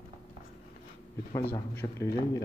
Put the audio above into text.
يتوزع بشكل جيد.